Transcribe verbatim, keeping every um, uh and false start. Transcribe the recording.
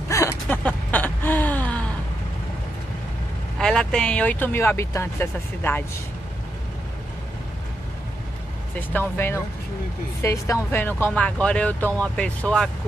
Ela tem oito mil habitantes, essa cidade. Vocês estão vendo, vocês estão vendo como agora eu tô uma pessoa.